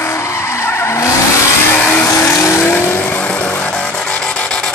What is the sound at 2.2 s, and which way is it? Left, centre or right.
Vehicle, left.